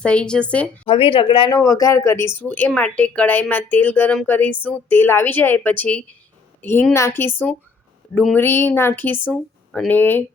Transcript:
થઈ જશે. હવે રગડાનો વઘાર કરીશું. એ માટે કડાઈમાં તેલ ગરમ કરીશું. તેલ આવી જાય પછી હિંગ નાખીશું, ડુંગળી નાખીશું અને.